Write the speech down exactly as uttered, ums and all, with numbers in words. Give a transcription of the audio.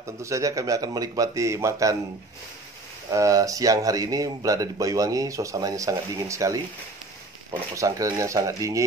Tentu saja kami akan menikmati makan uh, siang hari ini berada di Bayuwangi, suasananya sangat dingin sekali. Pondok pesantrennya sangat dingin.